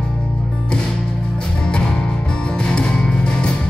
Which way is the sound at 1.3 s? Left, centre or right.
Left.